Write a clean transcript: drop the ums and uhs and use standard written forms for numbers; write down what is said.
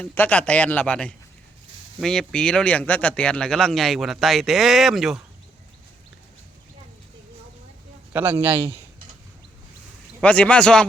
ตั๊กแตนล่ะบัดนี้ แม่ยายปีลาวเลี้ยงตั๊กแตนล่ะ กำลังใหญ่พุ้นน่ะ ไต่เต็มอยู่ กำลังใหญ่ ว่าสิมาส่อง